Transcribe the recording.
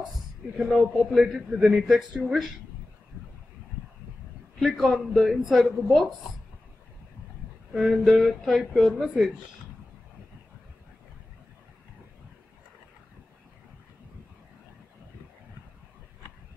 You can now populate it with any text you wish. Click on the inside of the box and type your message.